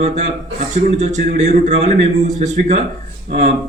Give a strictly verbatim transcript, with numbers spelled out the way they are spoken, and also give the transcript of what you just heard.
తర్వాత హబ్సిగూడ నుంచి వచ్చేది కూడా ఏ రూట్ రావాలి, మేము స్పెసిఫిక్గా.